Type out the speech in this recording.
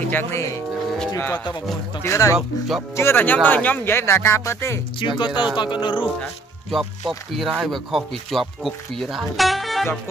អញ្ចឹងទេ ជឿគាត់ទៅបងប្អូន ជឿទៅ ជាប់ ជឿតែខ្ញុំទៅខ្ញុំនិយាយតែការពិតទេ ជឿគាត់ទៅតគាត់នៅរស់ ជាប់កុកពីរ៉ាយវាខុសពីជាប់គុកពីរ៉ាយ ជាប់។